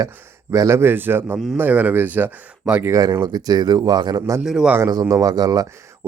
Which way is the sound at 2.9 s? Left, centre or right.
Right.